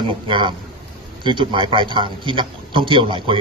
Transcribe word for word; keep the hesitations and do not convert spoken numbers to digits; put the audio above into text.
งบงาม คือจุดหมายปลายทางที่นักท่องเที่ยวหลายคน